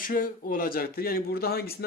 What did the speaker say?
olacaktır. Yani burada hangisinden